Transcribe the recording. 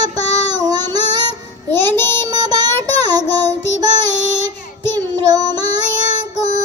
पाऊ आमा, यदि मबाट गल्ती भए तिम्रो मायाको।